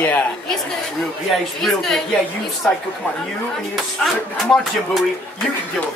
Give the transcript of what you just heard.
Yeah. He's good. Yeah, he's real good. Yeah, you psycho. Come on, you and your. Come on, Jim Bowie. You can deal with.